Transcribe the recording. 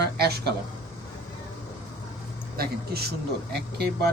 Ash colour, দেখেন কি সুন্দর, একেবারে।